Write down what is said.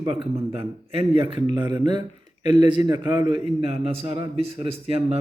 Bakımından en yakınlarını ellezine kalu inna nasara, biz Hristiyanlar.